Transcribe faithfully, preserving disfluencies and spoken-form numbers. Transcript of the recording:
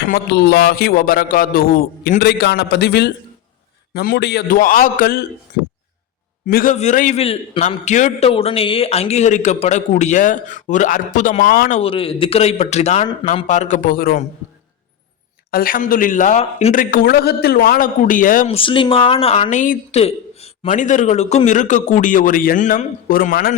ரஹ்மத்துல்லாஹி வபரகாத்துஹு. இன்றைக்கான பதிவில் நம்முடைய துஆக்கள் மிக விரைவில் நாம் கேட்ட உடனேயே அங்கீகரிக்கப்படக்கூடிய ஒரு அற்புதமான ஒரு திக்ரை பற்றி தான் நாம் பார்க்க போகிறோம். அல்ஹம்துலில்லா, இன்றைக்கு உலகத்தில் வாழக்கூடிய முஸ்லிமான அனைத்து மனிதர்களுக்கும் இருக்கக்கூடிய ஒரு எண்ணம், ஒரு மன.